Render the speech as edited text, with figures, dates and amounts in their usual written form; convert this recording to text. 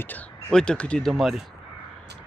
Uite cât e de mare.